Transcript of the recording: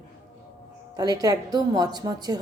তাহলে এটা একদম মচমচে।